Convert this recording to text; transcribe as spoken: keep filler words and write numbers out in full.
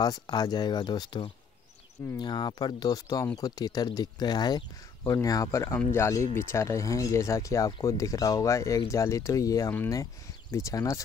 पास आ जाएगा। दोस्तों यहाँ पर दोस्तों हमको तीतर दिख गया है और यहाँ पर हम जाली बिछा रहे हैं, जैसा कि आपको दिख रहा होगा। एक जाली तो ये हमने बिछाना।